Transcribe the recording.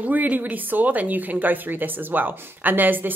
Really, really sore, then you can go through this as well. And there's this